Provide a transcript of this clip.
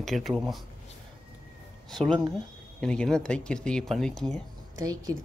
கேட்டுருவோமா? சொல்லுங்கள், எனக்கு என்ன தை கிருத்திகை பண்ணியிருக்கீங்க? தை.